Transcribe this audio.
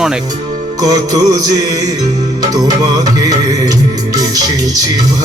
অনেক। কত যে তোমাকে বেসেছি।